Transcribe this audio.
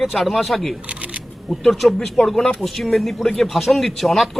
4 মাস আগে উত্তর 24 পরগনা, পশ্চিম মেদিনীপুরে গিয়ে ভাষণ দিচ্ছে, অনাথ।